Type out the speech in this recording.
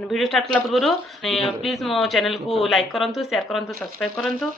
Video start କଲା ପୂର୍ବରୁ please ମୋ ଚ୍ୟାନେଲକୁ ଲାଇକ୍ କରନ୍ତୁ, ସେୟାର କରନ୍ତୁ, ସବସ୍କ୍ରାଇବ୍ କରନ୍ତୁ।